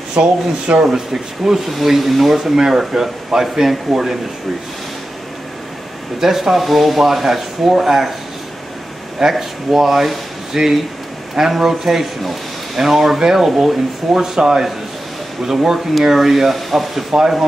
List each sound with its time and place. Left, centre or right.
0.1 s speech: right
0.9 s speech: centre
1.9 s speech: centre
2.5 s speech: centre
6.2 s speech: centre
9.3 s speech: centre